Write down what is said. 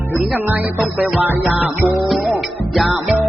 ถึงยังไงต้องไปไหว้ย่าโม ย่าโม